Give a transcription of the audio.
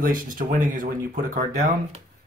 Relations to winning is when you put a card down.